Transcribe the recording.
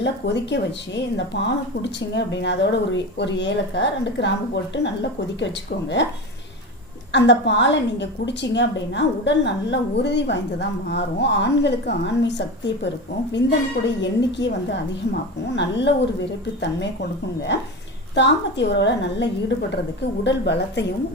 நல்லா கொதிக்க வச்சு இந்த பாலை குடிச்சிங்க அப்படின்னா அதோட ஒரு ஏலக்காய் 2 கிராம்பு போட்டு நல்லா கொதிக்க வச்சுக்கோங்க. அந்த பாலை நீங்கள் குடிச்சிங்க அப்படின்னா உடல் நல்லா உறுதி வாய்ந்ததாக மாறும். ஆண்களுக்கு ஆண்மை சக்தியை பெருக்கும், விந்தணுக்களுடைய எண்ணிக்கையை வந்து அதிகமாக்கும், நல்ல ஒரு விரைப்புத்தன்மையை கொடுக்குங்க. தாம்பத்திய உறவில் நல்லா ஈடுபடுறதுக்கு உடல் பலத்தையும்